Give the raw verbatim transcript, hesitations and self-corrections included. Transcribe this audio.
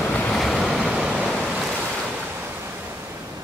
(no speech)